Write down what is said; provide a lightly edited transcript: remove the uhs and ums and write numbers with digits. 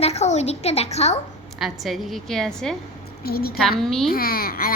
দেখো, ওই দিকটা দেখাও। আচ্ছা, এদিকে কে আছে? এইদিকে। ঠাম্মি। হ্যাঁ, আর।